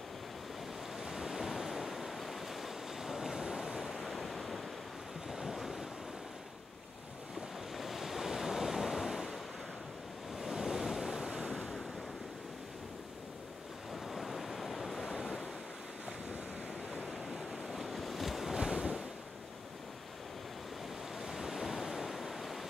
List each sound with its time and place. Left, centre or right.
0.9 s waves: centre
3.9 s waves: centre
7.7 s waves: centre
10.4 s waves: centre
14.0 s waves: centre
16.9 s waves: centre
18.6 s waves: centre
21.2 s waves: centre